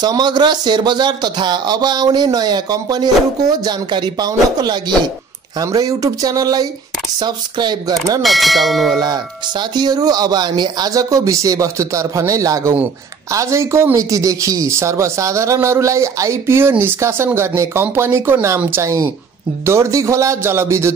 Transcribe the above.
समग्र शेयर बजार तथा अब आउने नयाँ कम्पनीहरूको जानकारी पाउनको लागि हाम्रो युट्युब च्यानललाई सब्स्क्राइब गर्न नछुटाउनुहोला। साथीहरू, अब हामी आजको विषयवस्तुतर्फ नै लागौं। आजैको मितिदेखि सर्वसाधारणहरूलाई आइपिओ निष्कासन गर्ने कम्पनीको नाम चाहिँ दोर्दीखोला जलविद्युत।